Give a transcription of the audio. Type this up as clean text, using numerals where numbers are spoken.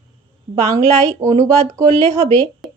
বাংলায় অনুবাদ করলে হবে।